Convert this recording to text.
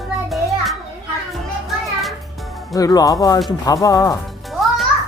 엄마 내일 다 보낼 거야. 왜 일로 와봐. 좀 봐봐. 뭐?